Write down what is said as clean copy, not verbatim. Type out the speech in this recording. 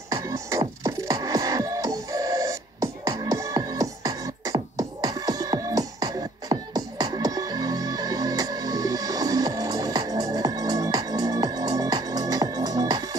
(no speech)